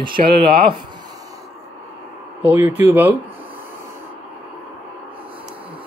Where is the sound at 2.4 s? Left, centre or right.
Centre.